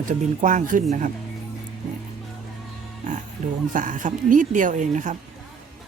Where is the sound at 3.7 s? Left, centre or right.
Right.